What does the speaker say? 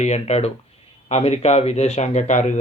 అంటాడు అమెరికా విదేశాంగ కార్యదర్శి.